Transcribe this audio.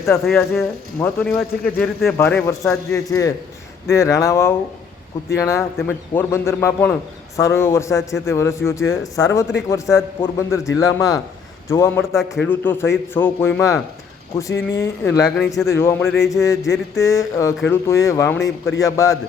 થયા છે. મહત્ત્વની વાત છે કે જે રીતે ભારે વરસાદ જે છે તે રાણાવાવ, કુતિયાણા તેમજ પોરબંદરમાં પણ સારો એવો વરસાદ છે તે વરસ્યો છે. સાર્વત્રિક વરસાદ પોરબંદર જિલ્લામાં જોવા મળતા ખેડૂતો સહિત સૌ કોઈમાં ખુશીની લાગણી છે તે જોવા મળી રહી છે. જે રીતે ખેડૂતોએ વાવણી કર્યા બાદ.